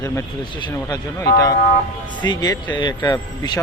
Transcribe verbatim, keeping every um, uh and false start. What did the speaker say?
Metro স্টেশনে ওঠার জন্য এটা সি গেট, একটা বিশাল।